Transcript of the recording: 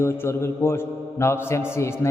চর্বির কোষ, না option C.